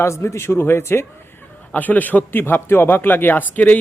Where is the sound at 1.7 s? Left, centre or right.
Left.